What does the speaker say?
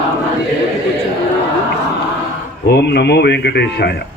ఓం నమో వెంకటేశాయ.